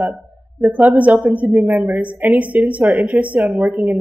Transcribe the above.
The club is open to new members. Any students who are interested in working in